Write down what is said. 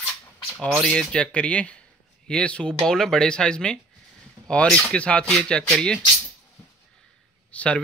और ये चेक करिए, ये सूप बाउल है बड़े साइज़ में। और इसके साथ ये चेक करिए। सर्विंग।